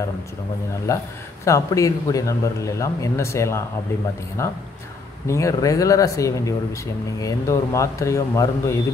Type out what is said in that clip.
ஆரம்பிச்சிடும் கொஞ்சம் நல்லா. ஸோ அப்படி இருக்கக்கூடிய நண்பர்கள் எல்லாம் என்ன செய்யலாம் அப்படின்னு பார்த்தீங்கன்னா, நீங்கள் ரெகுலராக செய்ய வேண்டிய ஒரு விஷயம், நீங்கள் எந்த ஒரு மாத்திரையோ மருந்தோ எதுவுமே.